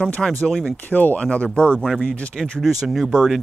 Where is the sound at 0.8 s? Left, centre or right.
Left.